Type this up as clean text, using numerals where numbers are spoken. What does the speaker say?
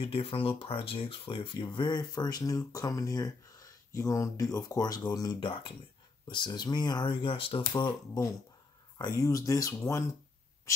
Different little projects. For if you're very first new coming here, you're going to do, of course, go new document. But since me, I already got stuff up, boom. I use this one.